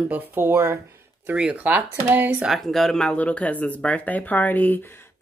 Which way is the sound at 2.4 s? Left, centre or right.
Centre.